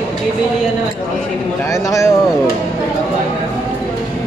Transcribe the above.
Bibili yan naman. Kain na kayo.